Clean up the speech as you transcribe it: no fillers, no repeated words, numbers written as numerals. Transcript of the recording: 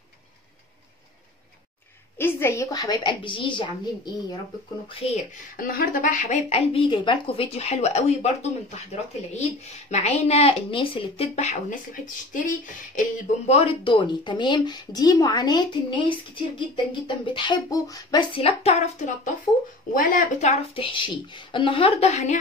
ازيكم حبايب قلب جيجي، عاملين إيه؟ يا رب تكونوا بخير. النهارده بقى حبايب قلبي جايبه لكم فيديو حلو قوي برضو من تحضيرات العيد. معانا الناس اللي بتذبح أو الناس اللي بتشتري البمبار الضاني، تمام؟ دي معاناة الناس كتير جدا جدا، بتحبه بس لا بتعرف تنضفه ولا بتعرف تحشيه. النهارده هنعمل.